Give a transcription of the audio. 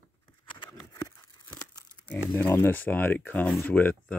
And then on this side, it comes with